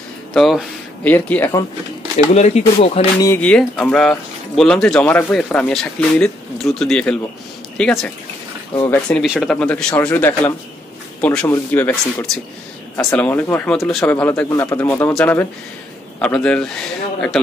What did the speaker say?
তো এই আর কি। এখন এগুলোরে কি করবো, ওখানে নিয়ে গিয়ে আমরা বললাম যে জমা রাখবো, এরপর আমি আর শাকলি মিলে দ্রুত দিয়ে ফেলবো, ঠিক আছে। তো ভ্যাকসিনের বিষয়টা তো আপনাদেরকে সরাসরি দেখালাম, 1500 মুরগি কীভাবে ভ্যাকসিন করছি। আসসালামু আলাইকুম রহমতুল্লাহ, সবাই ভালো থাকবেন, আপনাদের মতামত জানাবেন, আপনাদের একটা।